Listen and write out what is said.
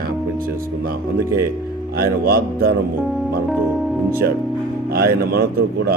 జ్ఞాపకం చేసుకుందాం. అందుకే ఆయన వాగ్దానము మనతో ఉంచాడు. ఆయన మనతో కూడా.